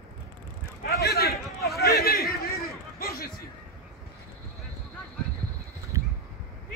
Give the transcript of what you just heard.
Idi! Idi! Brže si!